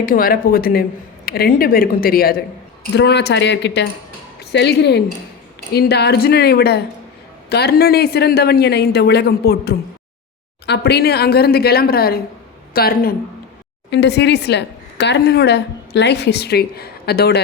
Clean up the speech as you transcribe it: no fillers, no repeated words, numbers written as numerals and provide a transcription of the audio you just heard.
வரப்போகுதுன்னு ரெண்டு பேருக்கும் தெரியாது. துரோணாச்சாரியார் கிட்ட செல்கிறேன், இந்த அர்ஜுனனை விட கர்ணனே சிறந்தவன் என இந்த உலகம் போற்றும் அப்படின்னு அங்கேருந்து கிளம்புறாரு கர்ணன். இந்த சீரீஸில் கர்ணனோட லைஃப் ஹிஸ்ட்ரி அதோட.